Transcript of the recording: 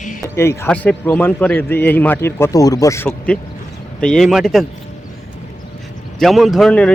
এই ঘাসে প্রমাণ করে যে এই মাটির কত উর্বর শক্তি। তো এই মাটিতে যেমন ধরনের।